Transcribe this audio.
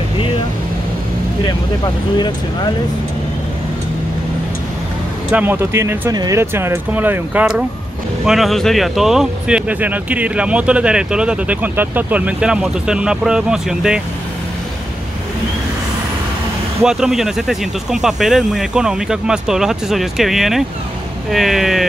Miremos de paso sus direccionales. La moto tiene el sonido direccionales como la de un carro. Bueno, eso sería todo. Si desean adquirir la moto, les daré todos los datos de contacto. Actualmente la moto está en una promoción de 4.700.000 con papeles, muy económica, más todos los accesorios que viene.